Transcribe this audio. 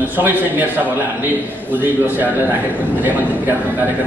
सबै चाहिँ मेयर साहबहरूलाई हामीले उद्योग व्यवसायहरूलाई राखेर पनि धेरै अन्तर्क्रियात्मक कार्यक्रम।